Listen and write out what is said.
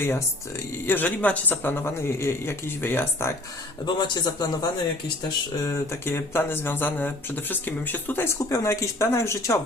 Wyjazd, jeżeli macie zaplanowany jakiś wyjazd, tak, albo macie zaplanowane jakieś też takie plany związane, przede wszystkim bym się tutaj skupiał na jakichś planach życiowych.